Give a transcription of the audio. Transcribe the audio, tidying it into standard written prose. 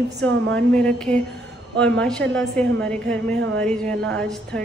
हिफ्ज़ अमान में रखे। और माशाल्लाह से हमारे घर में हमारी जो है ना आज थर्ड।